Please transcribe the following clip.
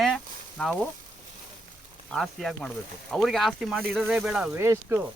ನಾವು ಆಸ್ತಿಯಾಗಿ ಮಾಡಬೇಕು. ಅವ್ರಿಗೆ ಆಸ್ತಿ ಮಾಡಿ ಇಡೋದೇ ಬೇಡ, ವೇಸ್ಟು.